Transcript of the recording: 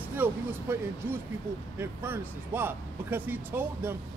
Still, he was putting Jewish people in furnaces. Why? Because he told them